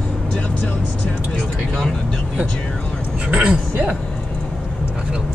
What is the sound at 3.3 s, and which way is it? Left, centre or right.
Speech, right.